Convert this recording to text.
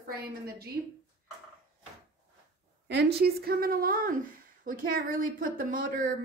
Frame in the Jeep. And she's coming along. We can't really put the motor